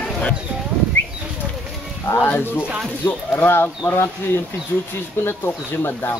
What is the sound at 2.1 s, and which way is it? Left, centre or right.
Speech, left.